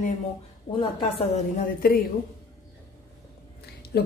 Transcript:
Tenemos una taza de harina de trigo. Lo